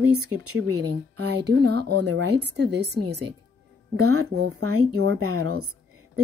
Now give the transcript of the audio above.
Scripture reading. I do not own the rights to this music. God will fight your battles. The